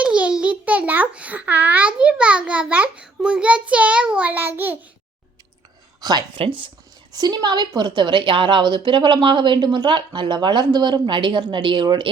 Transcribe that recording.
எழுத்தெல்லாம் ஆதி பகவன் முகச்சே உலகு. Hi friends, சினிமாவை பொறுத்தவரை யாராவது பிரபலமாக வேண்டுமென்றால் நல்ல வளர்ந்து வரும் நடிகர் நடிகைகளுடன்.